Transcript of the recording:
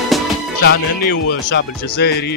نهنيو الشعب الجزائري.